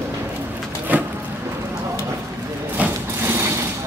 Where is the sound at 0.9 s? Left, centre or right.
Right.